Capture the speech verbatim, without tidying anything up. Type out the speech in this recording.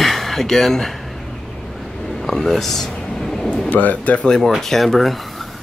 Again on this, but definitely more camber.